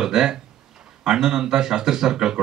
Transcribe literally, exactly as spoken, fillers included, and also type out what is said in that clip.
ಅಣ್ಣನಂತ Shastri sir ಕಳ್ಕೊಂಡೆ.